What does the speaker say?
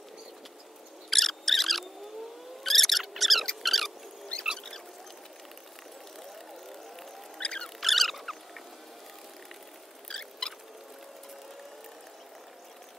(no speech)